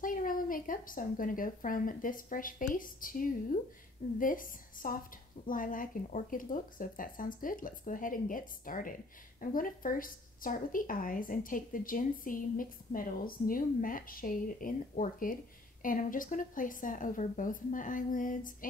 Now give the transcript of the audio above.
Playing around with makeup, so I'm going to go from this fresh face to this soft lilac and orchid look. So if that sounds good, let's go ahead and get started. I'm going to first start with the eyes and take the GenC Mixed Metals new matte shade in Orchid, and I'm just going to place that over both of my eyelids.